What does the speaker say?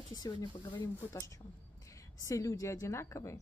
Сегодня поговорим вот о чем. Все люди одинаковые.